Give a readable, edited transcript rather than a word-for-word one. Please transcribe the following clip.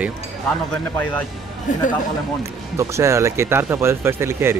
Θάνο, δεν είναι παϊδάκι. Είναι τάρτα λεμόνι. Το ξέρω, αλλά και η τάρτα πολλές φορές θέλει χέρι.